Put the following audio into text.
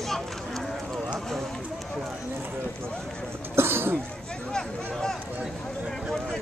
Oh, I think.